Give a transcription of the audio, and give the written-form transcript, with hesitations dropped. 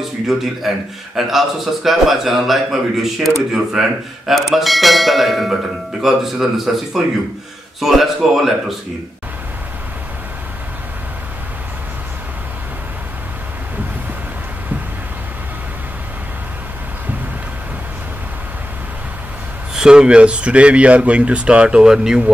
This video till end, and also subscribe my channel, like my video, share with your friend, and must press bell icon button because this is a necessity for you. So let's go over laptop screen. So viewers, today we are going to start our new